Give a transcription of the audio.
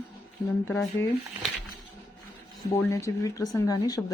नंतर आहे बोलण्याचे विविध प्रसंग आणि शब्द.